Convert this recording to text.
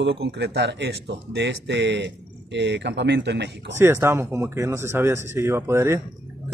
Pudo concretar esto de este campamento en México? Sí, estábamos como que no se sabía si se iba a poder ir.